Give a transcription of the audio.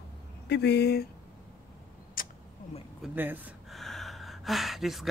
Baby. Oh my goodness. Ah, this guy.